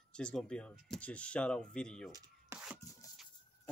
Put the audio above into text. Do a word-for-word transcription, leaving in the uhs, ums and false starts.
Just gonna be a just shout out video.